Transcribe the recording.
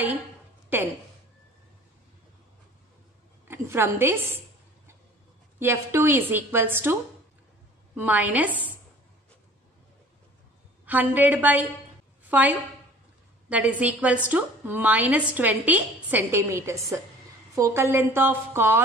10. And from this, F2 is equals to minus 100 by 5, that is equals to minus 20 centimeters. Focal length of